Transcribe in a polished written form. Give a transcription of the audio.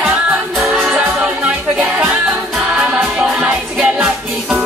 She's up all night for good fun. I'm up all night to get lucky.